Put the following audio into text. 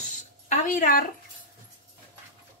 A virar.